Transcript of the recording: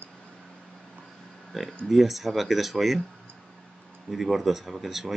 طيب دي هسحبها كده شوية، ودي برضه هسحبها كده شوية.